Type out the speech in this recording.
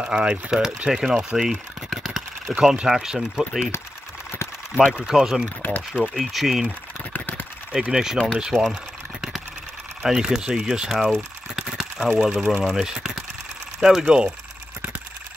I've taken off the contacts and put the microcosm or stroke Eachine ignition on this one, and you can see just how well they run on it. There we go.